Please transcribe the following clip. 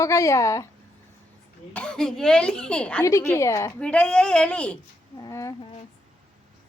புகையா? எலி. இடுக்கியா? விடையே எலி. ஆஹா.